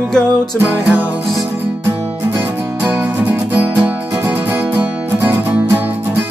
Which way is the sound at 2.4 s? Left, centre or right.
Right.